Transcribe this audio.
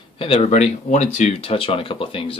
Hey there everybody, I wanted to touch on a couple of things.